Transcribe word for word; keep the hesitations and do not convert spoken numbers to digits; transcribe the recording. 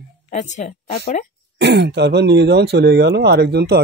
আচ্ছা, তারপরে? তারপর নিয়ে যখন চলে গেল, আরেকজন তো।